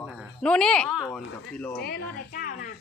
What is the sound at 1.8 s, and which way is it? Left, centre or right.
Speech, left.